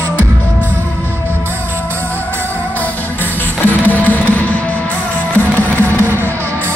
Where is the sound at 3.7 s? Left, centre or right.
Left.